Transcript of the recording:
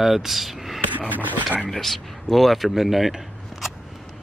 It's, I don't remember what time it is. A little after midnight.